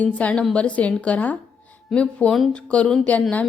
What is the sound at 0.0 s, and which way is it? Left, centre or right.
A woman's voice, left.